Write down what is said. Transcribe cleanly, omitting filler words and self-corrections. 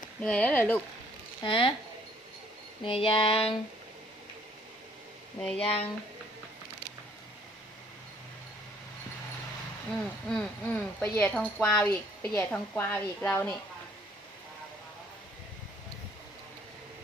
เหนื่อยแล้วเหรอลูก ฮะ เหนื่อยยัง เหนื่อยยัง ไปแย่ทองกวาวอีก ไปแย่ทองกวาวอีกเรานี่